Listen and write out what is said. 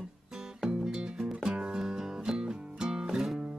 (no speech)